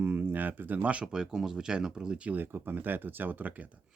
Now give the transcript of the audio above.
Південмашу, по якому, звичайно, прилетіла, як ви пам'ятаєте, оця от ракета.